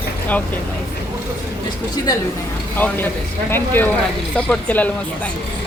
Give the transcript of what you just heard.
Okay, nice. खुशी जाली. Okay, thank you. Support केलेलं मस्त, thanks.